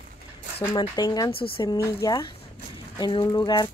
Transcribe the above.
So, mantengan su semilla en un lugar.